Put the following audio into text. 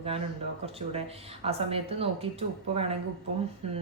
വേകാനുണ്ടോ കുറച്ചുകൂടെ, ആ സമയത്ത് നോക്കിയിട്ട് ഉപ്പ് വേണമെങ്കിൽ ഉപ്പും.